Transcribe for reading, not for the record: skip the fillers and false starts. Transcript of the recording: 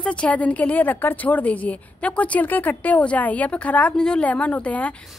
से 6 दिन के लिए रखकर छोड़ दीजिए। जब कुछ छिलके इकट्ठे हो जाएं या फिर ख़राब जो लेमन होते हैं।